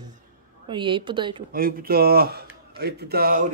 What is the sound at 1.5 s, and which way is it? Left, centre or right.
A man's voice, right.